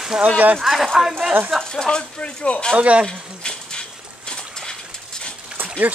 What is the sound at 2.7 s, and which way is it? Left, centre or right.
Speech, right.